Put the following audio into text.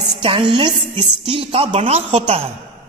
Stainless steel का बना होता है।